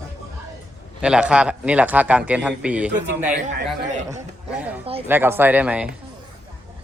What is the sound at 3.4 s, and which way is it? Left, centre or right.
A woman's voice, centre.